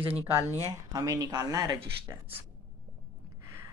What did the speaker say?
निकालनी है, हमें निकालना है रेजिस्टेंस।